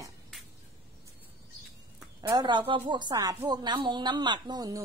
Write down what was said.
แล้วเราก็พวกสาดพวกน้ำมงน้ำหมักนู่น